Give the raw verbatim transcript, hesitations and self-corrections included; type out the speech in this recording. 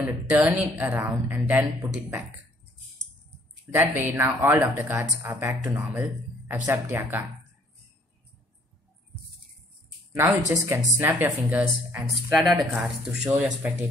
Going to turn it around and then put it back. That way, now all of the cards are back to normal except their card. Now you just can snap your fingers and spread out the cards to show your spectators.